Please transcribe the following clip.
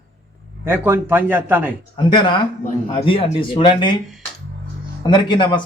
ఏ కొన్ని పని చేస్తాను. అంతేనా? అది అండి, చూడండి. అందరికీ నమస్కారం.